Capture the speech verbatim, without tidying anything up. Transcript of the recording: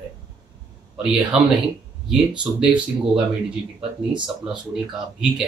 और ये हम नहीं, ये सुखदेव सिंह गोगामेडी जी की पत्नी सपना सोनी का भी कहना।